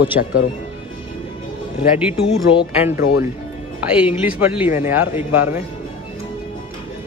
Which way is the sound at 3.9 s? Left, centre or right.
Centre.